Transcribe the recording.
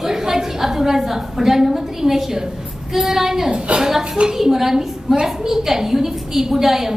Tun Haji Abdul Razak, Perdana Menteri Malaysia, kerana telah sudi merasmikan Universiti Budaya.